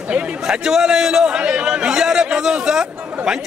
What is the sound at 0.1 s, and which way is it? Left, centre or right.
Speech, right.